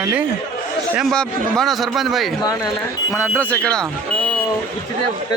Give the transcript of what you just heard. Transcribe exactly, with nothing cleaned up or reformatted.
అండి. ఏం బా బాగా సర్పంచ్ భాయ్? మన అడ్రస్ ఎక్కడ?